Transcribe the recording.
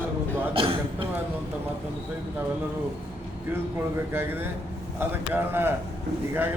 ಒಂದು ಆದ್ಯ ಕರ್ತವ್ಯ ಅನ್ನುವಂಥ ಮಾತನ್ನು ಸಹಿತ ನಾವೆಲ್ಲರೂ ತಿಳಿದುಕೊಳ್ಬೇಕಾಗಿದೆ. ಆದ ಕಾರಣ ಈಗಾಗಲೇ.